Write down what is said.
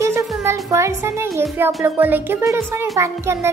ये जो female version है ये भी आप लोग को लेके वीडियो सोनी फैन के अंदर।